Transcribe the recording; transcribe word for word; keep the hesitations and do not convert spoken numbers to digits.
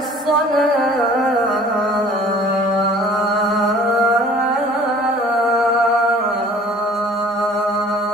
الصلاة.